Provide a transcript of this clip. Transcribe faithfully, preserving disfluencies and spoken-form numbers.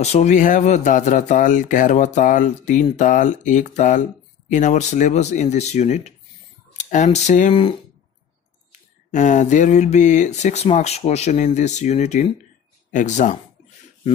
So we have a Dadra Tal, Kaharwa Tal, Teen Tal, Ek Tal in our syllabus in this unit, and same uh, there will be six marks question in this unit in exam.